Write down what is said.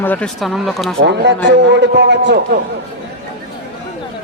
మొదటి స్థానంలో ఉండొచ్చు, కొనసాగుతున్నాయి. ఓడిపోవచ్చు.